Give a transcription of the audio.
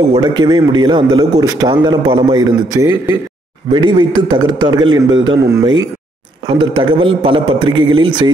உடைக்கவே முடியல. அந்த அளவுக்கு ஒரு ஸ்ட்ராங்கான பாலமாக இருந்துச்சு. வெடி வைத்து தகர்த்தார்கள் என்பதுதான் உண்மை. அந்த தகவல் பல பத்திரிகைகளில்.